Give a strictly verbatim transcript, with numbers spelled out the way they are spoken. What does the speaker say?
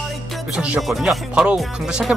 요청 주셨거든요. 바로 강좌 시작해.